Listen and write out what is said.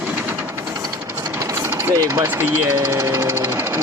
Це, як бачите, є.